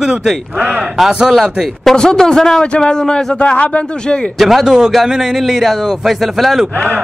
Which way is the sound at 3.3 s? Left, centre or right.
Left.